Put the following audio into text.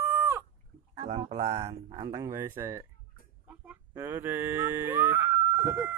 Pelan-pelan, anteng wae sik. Hore.